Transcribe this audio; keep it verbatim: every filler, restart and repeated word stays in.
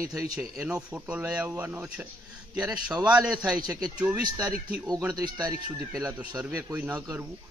થઈ છે એનો ફોટો લઈ આવવાનો છે. ત્યારે સવાલ એ થાય છે કે ચોવીસ તારીખથી ઓગણત્રીસ તારીખ સુધી પહેલાં તો સર્વે કોઈ ન કરવું.